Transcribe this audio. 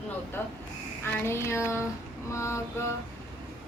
नव्हतं. आणि मग.